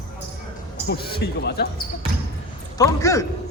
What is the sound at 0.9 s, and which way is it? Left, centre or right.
Speech, left.